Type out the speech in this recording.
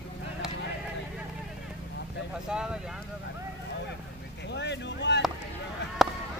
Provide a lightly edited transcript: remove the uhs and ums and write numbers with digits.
फंसा।